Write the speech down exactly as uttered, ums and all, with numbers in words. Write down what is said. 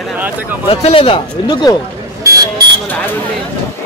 నచ్చలేదా? ఎందుకు?